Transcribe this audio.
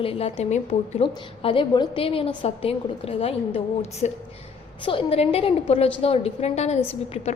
எல்லாத்தையுமே போக்கிடும். அதே போல் தேவையான சத்தையும் கொடுக்குறது தான் இந்த ஓட்ஸு. ஸோ இந்த ரெண்டே ரெண்டு பொருளை வச்சு தான் ஒரு டிஃப்ரெண்ட்டான ரெசிபி ப்ரிப்பேர்.